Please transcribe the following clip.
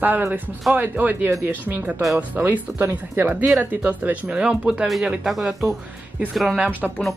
Stavili smo ovaj dio gdje je šminka, to je ostalo isto, to nisam htjela dirati, to ste već milion puta vidjeli, tako da tu iskreno nemam šta puno.